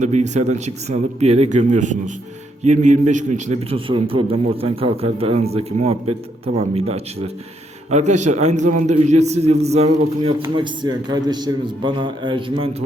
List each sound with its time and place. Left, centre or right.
0.0 s a man's voice: right
10.4 s a man's voice: centre